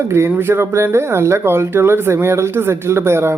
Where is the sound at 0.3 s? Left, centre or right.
Right.